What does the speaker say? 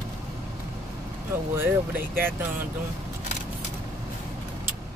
Or whatever they got done doing.